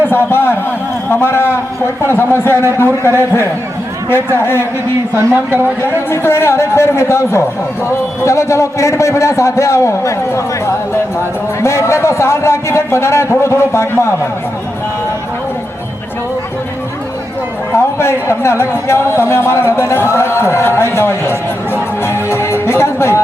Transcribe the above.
આભાર. અમારા કોઈ પણ સમસ્યાને દૂર કરે છે એ ચાહે એકથી સન્માન કરવા. દરેક મિત્રો એને હરેક ફેર વિતાવશો. ચલો ચલો, કિરીટભાઈ, બધા સાથે આવો. મેં એટલે તો સાલ રાખી છે કે બધાને થોડું થોડું ભાગમાં આવે. આવો ભાઈ, તમને અલગથી કહેવાનું, તમે અમારા હૃદયના ટુકડા જ છો. આવી જાઓ, આવી જાઓ વિકાસભાઈ.